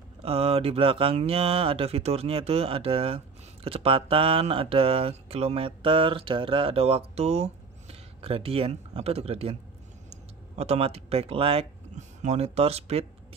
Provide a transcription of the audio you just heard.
Di belakangnya ada fiturnya, itu ada kecepatan, ada kilometer, jarak, ada waktu, gradien, apa itu gradien? Automatic backlight, monitor speed.